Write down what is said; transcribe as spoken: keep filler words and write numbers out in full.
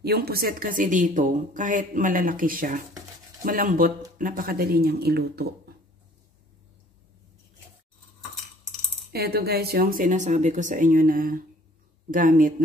Yung puset kasi dito, kahit malalaki siya, malambot, napakadali niyang iluto. Eto guys, yung sinasabi ko sa inyo na gamit.